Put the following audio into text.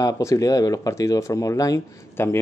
Posibilidad de ver los partidos de forma online. También.